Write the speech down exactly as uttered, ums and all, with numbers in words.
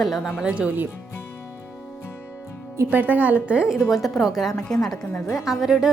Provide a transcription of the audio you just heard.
നമ്മളെ ജോലിയും. ഇപ്പോഴത്തെ കാലത്ത് ഇതുപോലത്തെ പ്രോഗ്രാമൊക്കെ നടക്കുന്നത് അവരുടെ.